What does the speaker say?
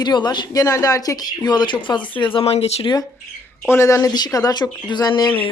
Giriyorlar. Genelde erkek yuvada çok fazlasıyla zaman geçiriyor. O nedenle dişi kadar çok düzenleyemiyor.